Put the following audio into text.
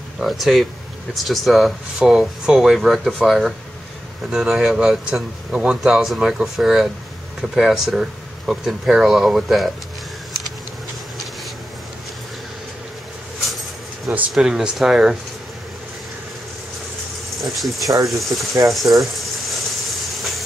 Tape. It's just a full wave rectifier, and then I have a 1000 microfarad capacitor hooked in parallel with that. Now spinning this tire actually charges the capacitor.